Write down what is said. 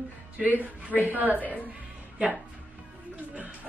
Should we do three poses? Yeah.